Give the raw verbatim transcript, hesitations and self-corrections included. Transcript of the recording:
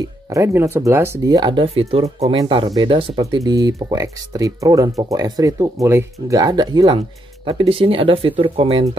Redmi Note sebelas dia ada fitur komentar, beda seperti di Poco X tiga Pro dan Poco F tiga itu mulai nggak ada, hilang. Tapi di sini ada fitur komentar.